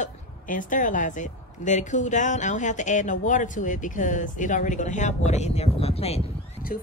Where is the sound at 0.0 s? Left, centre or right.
Left.